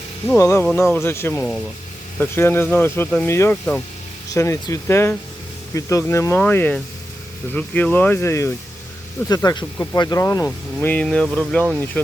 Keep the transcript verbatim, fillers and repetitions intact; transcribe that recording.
Ну, але вона вже чимало. Так що я не знаю, що там і як там. Ще не цвіте, квіток немає, жуки лазяють. Ну, це так, щоб копати рану, ми її не обробляли, нічого.